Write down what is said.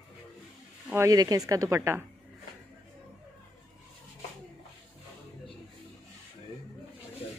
और ये देखें इसका दुपट्टा।